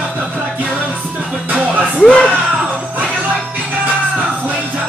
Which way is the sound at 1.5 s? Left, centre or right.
Right.